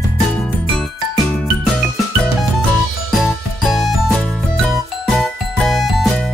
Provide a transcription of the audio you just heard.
(no speech)